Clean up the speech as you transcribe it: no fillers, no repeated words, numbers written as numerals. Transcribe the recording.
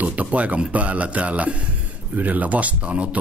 Paikan päällä täällä yhdellä vastaanotolla.